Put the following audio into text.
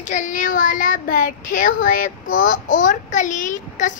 चलने वाला, बैठे हुए को और कलील।